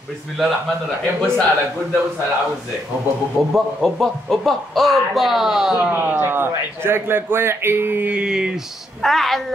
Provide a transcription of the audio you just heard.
بسم الله الرحمن الرحيم. بص على الجون ده، بص على عامل إزاي. اوبا اوبا اوبا اوبا اوبا، شكلك وحش. أحلى.